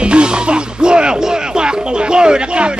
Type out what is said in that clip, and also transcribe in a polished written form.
Rule the fucking world. Mark my word, I got.